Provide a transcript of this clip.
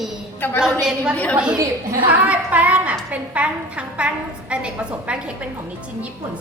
กับ เราเน้นวัตถุดิบ ใช่แป้งอ่ะเป็นแป้งทั้งแป้งอเนกประสงค์แป้งเค้กเป็นของนิชชินญี่ปุ่น